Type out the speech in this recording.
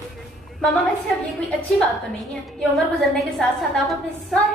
मामा वैसे अब ये कोई अच्छी बात तो नहीं है कि उम्र गुजरने के साथ साथ आप अपने सारे।